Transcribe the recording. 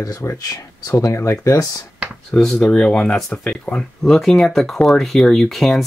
Is which. It's holding it like this. So this is the real one, that's the fake one. Looking at the cord here, you can